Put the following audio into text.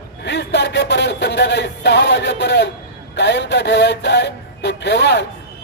20 तारखेपर्यंत संध्याकाळी 6 वाजेपर्यंत कायमचा ठेवायचा आहे, तो ठेवाल.